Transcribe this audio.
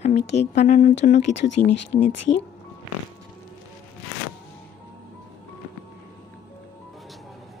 আমি কেক বানানোর জন্য কিছু জিনিস কিনেছি।